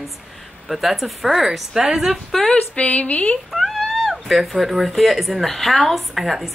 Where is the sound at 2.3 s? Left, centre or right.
Centre.